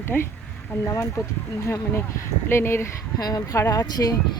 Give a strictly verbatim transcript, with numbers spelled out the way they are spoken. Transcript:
আন্দামান প্রতি মানে প্লেনের ভাড়া আছে।